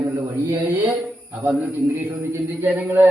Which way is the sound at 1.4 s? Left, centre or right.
Right.